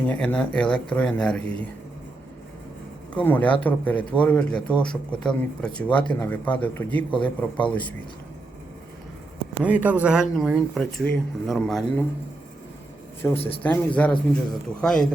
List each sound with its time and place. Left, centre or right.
0.1 s speech: centre
3.2 s speech: centre
9.6 s speech: centre
13.3 s speech: left
13.6 s speech: centre